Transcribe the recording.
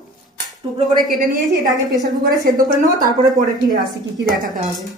টুকরো করে কেটে নিয়েছি, এটাকে প্রেসার কুকারে সেদ্ধ করে নেবো, তারপরে পরে ফিরে আসছি কি কি দেখাতে হবে।